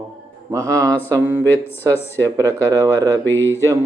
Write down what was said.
మహాసంవిత్సస్య ప్రకరవరబీజం.